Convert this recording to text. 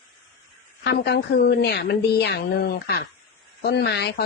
ทำกลางคืนเนี่ยมันดีอย่างหนึ่งค่ะ ต้นไม้เขา